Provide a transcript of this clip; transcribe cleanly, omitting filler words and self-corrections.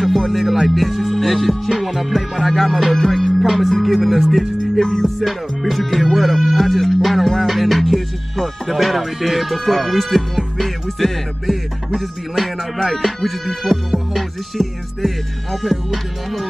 For a nigga like dishes. She wanna play, but I got my little Drake. Promises giving her stitches. If you set up, bitch, you get wet up. I just run around in the kitchen. Huh, the battery dead, but fuck it, we still going fed. We still in the bed. We just be laying all night. We just be fucking with hoes and shit instead. I don't play with the little hoes.